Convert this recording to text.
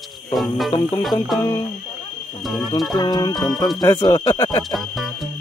Tum, tum, tum, tum, tum. Tum, tum, tum, tum, tum, tum. Eso.